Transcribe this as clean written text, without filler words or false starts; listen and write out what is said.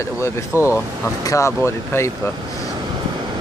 That were before, like cardboarded paper.